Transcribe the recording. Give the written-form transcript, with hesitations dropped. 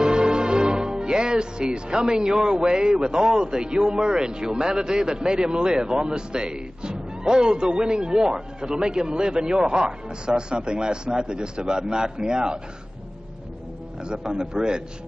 Yes, he's coming your way with all the humor and humanity that made him live on the stage. All the winning warmth that'll make him live in your heart. I saw something last night that just about knocked me out. I was up on the bridge.